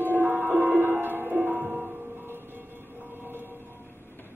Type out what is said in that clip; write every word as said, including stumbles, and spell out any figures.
(no speech)